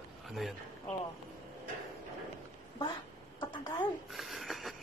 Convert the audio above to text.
Ano yan? Oh. Ba, katagal.